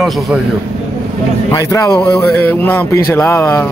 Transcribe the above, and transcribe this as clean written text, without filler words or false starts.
Eso soy yo. Magistrado, una pincelada.